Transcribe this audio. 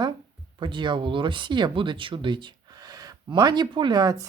Да? По дьяволу Росія буде чудить. Маніпуляція.